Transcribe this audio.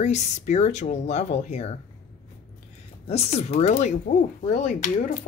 Very spiritual level here. This is really, woo, really beautiful.